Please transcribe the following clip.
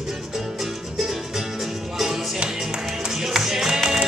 While sailing around the ocean.